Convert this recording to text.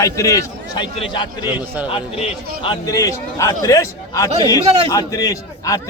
37, 37, 38, 38, 38, 38, 38, 38, 38।